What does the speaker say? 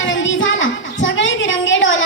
आनंदी झाला. सगळे तिरंगे.